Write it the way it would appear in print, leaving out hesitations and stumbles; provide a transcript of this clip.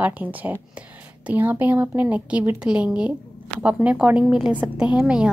8 inch है। तो यहाँ पे हम अपने नेक की विड्थ लेंगे, आप अपने अकॉर्डिंग भी ले सकते हैं। मैं यहाँ